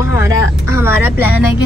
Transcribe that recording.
हमारा प्लान है कि।